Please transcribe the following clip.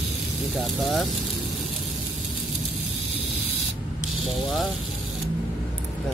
Ini ke atas, ke bawah.